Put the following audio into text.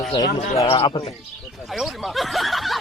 આ.